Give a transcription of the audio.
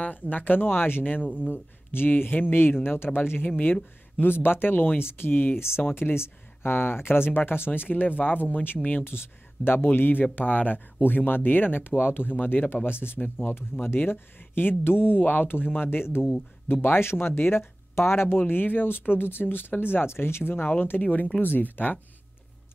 Na canoagem, né, de remeiro, né, o trabalho de remeiro nos batelões, que são aquelas embarcações que levavam mantimentos da Bolívia para o Rio Madeira, né, para o Alto Rio Madeira, para abastecimento no Alto Rio Madeira, e do Alto Rio Madeira, do Baixo Madeira para a Bolívia, os produtos industrializados, que a gente viu na aula anterior, inclusive, tá?